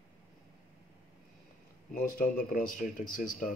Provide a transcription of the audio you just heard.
Most of the prostatic cysts are